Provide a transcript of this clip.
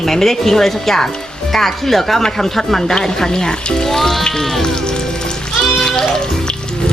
ไหมไม่ได้ทิ้งอะไรสักอย่าง กากที่เหลือก็เอามาทำทอดมันได้นะคะเนี่ย